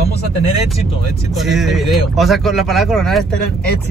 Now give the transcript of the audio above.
Vamos a tener éxito, éxito en este video. O sea, con la palabra coronar es tener éxito.